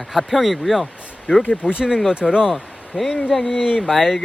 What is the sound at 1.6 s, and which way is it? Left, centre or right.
Speech, right.